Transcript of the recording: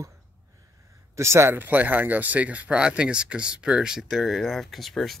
Decided to play hide and go seek. I think it's a conspiracy theory. I have conspiracy